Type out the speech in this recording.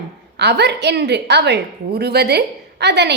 அவர் என்று அவள் கூறுவது, அதனை.